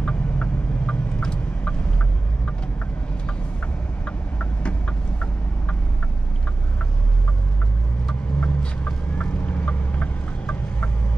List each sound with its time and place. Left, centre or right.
0.0 s vehicle: left
4.0 s vehicle: left
8.4 s vehicle: left